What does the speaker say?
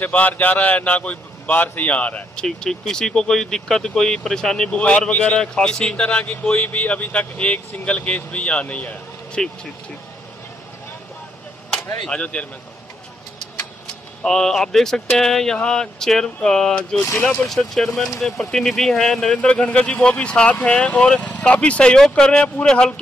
से बाहर जा रहा है, ना कोई बाहर से यहाँ आ रहा है। ठीक ठीक। किसी को कोई दिक्कत, कोई परेशानी, बुखार वगैरह, खांसी, किसी तरह की कोई भी अभी तक एक सिंगल केस भी यहाँ नहीं आया। ठीक ठीक ठीक। आ जाओ चेयरमैन साहब। आप देख सकते हैं यहाँ जो जिला परिषद चेयरमैन प्रतिनिधि हैं नरेंद्र घनघस जी, वो भी साथ हैं और काफ़ी सहयोग कर रहे हैं पूरे हल्के।